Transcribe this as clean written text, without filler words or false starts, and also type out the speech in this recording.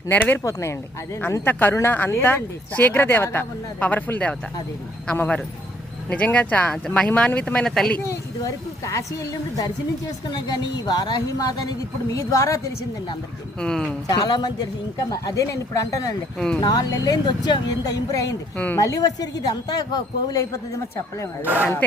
నెరవేరిపోతున్నాయండి. అంత కరుణ, అంత శీఘ్ర దేవత, పవర్ఫుల్ దేవత అమ్మవారు. నిజంగా మహిమాన్వితమైన తల్లి. ఇది వరకు కాశీ వెళ్ళినప్పుడు దర్శనం చేసుకున్నా కానీ ఈ వారాహి మాత అనేది ఇప్పుడు మీ ద్వారా తెలిసిందండి అందరికీ. చాలా మంది తెలిసి ఇంకా అదే నేను ఇప్పుడు అంటానండి, 4 నెలలైంది వచ్చాం, ఇంత ఇంప్రూవ్ అయింది. మళ్ళీ వచ్చేసరికి ఇది అంతా కోవిలు అయిపోతుంది ఏమో చెప్పలేము. అంతే.